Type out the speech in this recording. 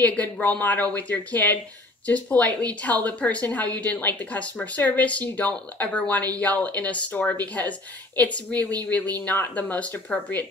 Be a good role model with your kid. Just politely tell the person how you didn't like the customer service. You don't ever want to yell in a store because it's really, really not the most appropriate.